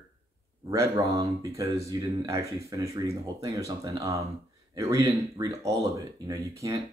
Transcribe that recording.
read wrong because you didn't actually finish reading the whole thing or something, or you didn't read all of it. You know, you can't